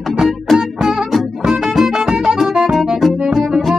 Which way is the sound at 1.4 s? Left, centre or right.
Centre.